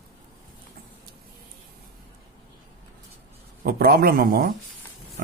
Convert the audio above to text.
இப்போ ப்ராப்ளம் நம்ம.